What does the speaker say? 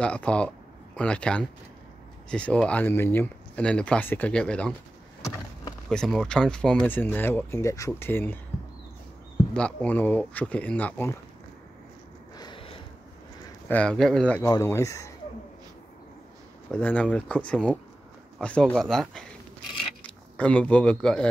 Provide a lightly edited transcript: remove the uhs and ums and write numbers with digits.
That apart when I can. It's just all aluminium, and then the plastic I get rid of. Got some more transformers in there, what can get chucked in that one or chuck it in that one. I'll get rid of that garden waste, but then I'm going to cut some up. I still got that, and my brother got.